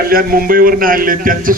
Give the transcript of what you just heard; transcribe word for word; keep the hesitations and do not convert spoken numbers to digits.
आले, मुंबईवरनं आले, त्यांचं.